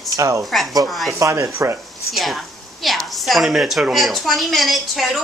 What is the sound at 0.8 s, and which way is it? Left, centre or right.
Speech, centre.